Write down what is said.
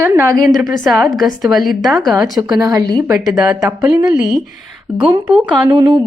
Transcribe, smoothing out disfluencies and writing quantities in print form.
ನಾಗೇಂದ್ರ ಪ್ರಸಾದ್ ಗಸ್ತವಲ್ಲಿದ್ದಾಗ ಚೊಕ್ಕನಹಳ್ಳಿ ಬೆಟ್ಟದ ತಪ್ಪಲಿನಲ್ಲಿ ಗುಂಪು ಕಾನೂನು.